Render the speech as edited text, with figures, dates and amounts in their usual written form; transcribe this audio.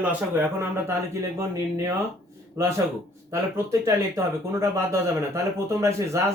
লসাগু। এখন আমরা তাহলে কি লিখবো? নির্ণেয় লসাগু। তাহলে প্রত্যেকটা লিখতে হবে, কোনোটা বাদ দেওয়া যাবে না। তাহলে প্রথম রাশি যা।